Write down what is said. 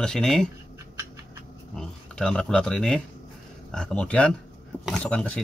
Ke sini, ke dalam regulator ini. Nah, kemudian masukkan ke sini.